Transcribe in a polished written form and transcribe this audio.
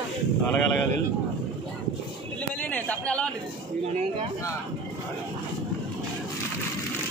అలాగే అలాగే.